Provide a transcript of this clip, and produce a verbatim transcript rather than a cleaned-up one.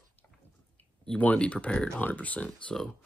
You wanna be prepared a hundred percent. So.